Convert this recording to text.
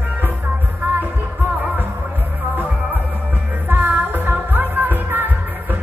ใจอายคิดฮอดคนคอย สาวเต่างอยก็ได้ตั้ง